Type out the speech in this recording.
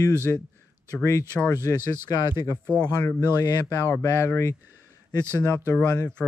Use it to recharge this. It's got, I think, a 400 milliamp hour battery. It's enough to run it for